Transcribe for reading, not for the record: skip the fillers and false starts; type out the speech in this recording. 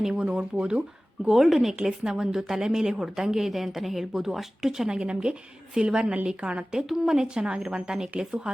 ನೀವು ನೋಡ್ಬೋದು, ಗೋಲ್ಡ್ ನೆಕ್ಲೆಸ್ನ ಒಂದು ತಲೆ ಮೇಲೆ ಹೊಡೆದಂಗೆ ಇದೆ ಅಂತಲೇ ಹೇಳ್ಬೋದು. ಅಷ್ಟು ಚೆನ್ನಾಗಿ ನಮಗೆ ಸಿಲ್ವರ್ನಲ್ಲಿ ಕಾಣುತ್ತೆ. ತುಂಬಾ ಚೆನ್ನಾಗಿರುವಂಥ ನೆಕ್ಲೆಸ್ಸು.